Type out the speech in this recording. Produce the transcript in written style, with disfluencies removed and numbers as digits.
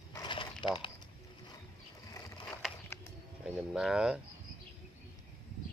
តោះហើយដំណើរ។